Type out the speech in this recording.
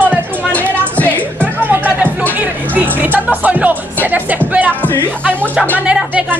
De tu manera de ver cómo trata de fluir y gritando solo se desespera. ¿Sí? Hay muchas maneras de ganar.